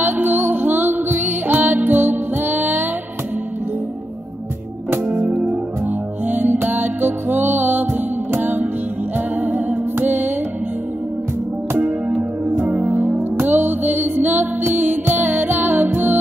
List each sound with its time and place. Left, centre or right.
0.0 s music: right
6.2 s music: right
12.7 s music: right